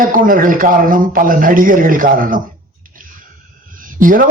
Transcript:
இயக்குநர்கள் காரணம், பல நடிகர்கள் காரணம்.